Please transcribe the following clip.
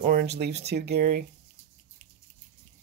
Orange leaves too, Gary?